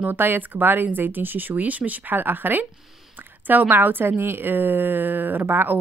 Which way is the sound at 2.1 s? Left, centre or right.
Right.